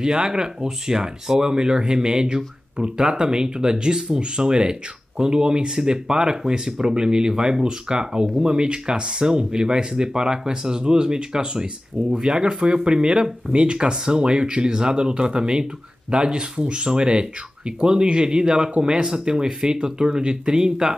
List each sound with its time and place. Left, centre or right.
0.0 s speech: right